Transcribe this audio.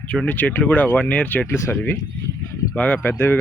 చూడండి, చెట్లు కూడా 1 ఇయర్ చెట్లు సార్ ఇవి, బాగా పెద్దవి.